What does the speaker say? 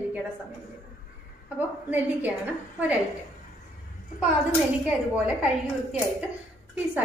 നെല്ലിക്കയുടെ സമയം. അപ്പോൾ നെല്ലിക്കയാണ് ഒരൈറ്റം. അപ്പോൾ അത് നെല്ലിക്ക ഇതുപോലെ കഴുകി വൃത്തിയായിട്ട് പീസാക്കി.